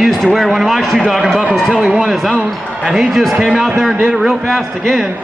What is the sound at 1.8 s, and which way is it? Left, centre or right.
Speech, centre.